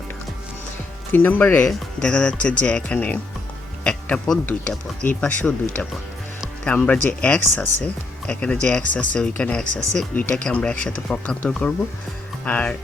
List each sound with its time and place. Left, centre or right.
1.1 s speech: left
1.6 s speech: centre; by 4.3 s left
5.0 s speech: centre